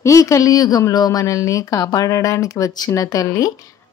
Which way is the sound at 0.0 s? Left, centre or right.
Left.